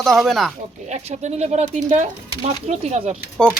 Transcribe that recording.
হবে না। ওকে, একসাথে নিলে পরে তিনটা মাত্র 3000। ওকে।